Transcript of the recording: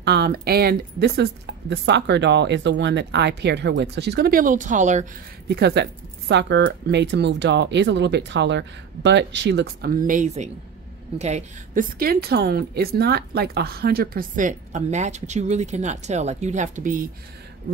And this is the soccer doll is the one that I paired her with. So she's going to be a little taller because that soccer Made to Move doll is a little bit taller, but she looks amazing. Okay, the skin tone is not like 100% a match, but you really cannot tell. Like, you'd have to be